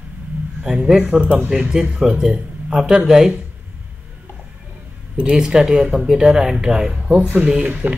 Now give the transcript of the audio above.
And wait for complete this process. After guys, you restart your computer and try. Hopefully it will.